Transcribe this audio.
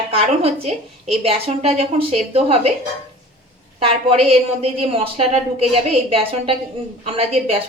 কারণ হচ্ছে এই বেসনটা যখন সেদ্ধ হবে তারপরে এর মধ্যে যে মশলাটা ঢুকে যাবে, এই বেসনটা আমরা যে বেসন।